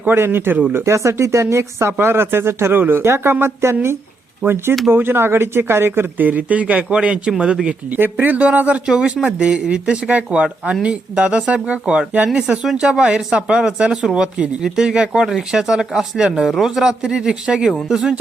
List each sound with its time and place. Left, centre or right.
0.0 s a man's voice: right; by 18.1 s centre